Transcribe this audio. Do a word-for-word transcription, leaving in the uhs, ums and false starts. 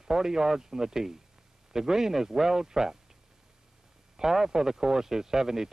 forty yards from the tee. The green is well trapped. Par for the course is seventy-two.